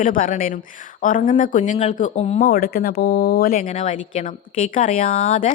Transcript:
പറഞ്ഞിട്ടുണ്ടായിരുന്നു, ഉറങ്ങുന്ന കുഞ്ഞുങ്ങൾക്ക് ഉമ്മ കൊടുക്കുന്ന പോലെ എങ്ങനെ വലിക്കണം, കേക്ക് അറിയാതെ.